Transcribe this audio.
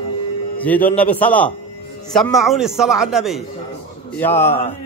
زيدوا النبي صلاة، سمعوني الصلاة على النبي يا.